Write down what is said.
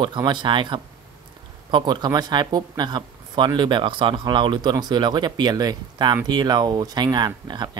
กดคำว่าใช้ครับ พอกดคำว่าใช้ปุ๊บนะครับ ฟอนต์หรือแบบอักษรของเราหรือตัวหนังสือเราก็จะเปลี่ยนเลยตามที่เราใช้งานนะครับ